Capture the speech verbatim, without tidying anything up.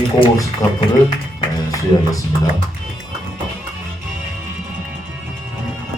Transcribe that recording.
고급 스카프를 수여하겠습니다.